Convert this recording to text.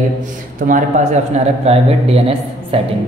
तो हमारे पास ऑप्शन आ रहा है private DNS setting.